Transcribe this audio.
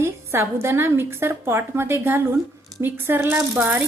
साबुदाणा mixer पॉटमध्ये घालून मिक्सरला बारीक.